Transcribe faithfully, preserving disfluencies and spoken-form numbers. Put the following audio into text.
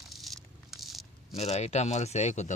میرا آئٹم ول صحیح کو۔